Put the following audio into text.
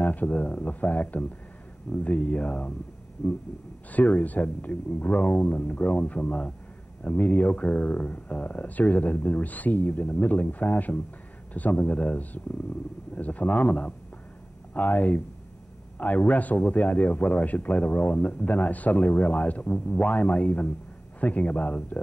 After the fact, and the series had grown and grown from a mediocre series that had been received in a middling fashion to something that is a phenomena, I wrestled with the idea of whether I should play the role, and then I suddenly realized, why am I even thinking about it?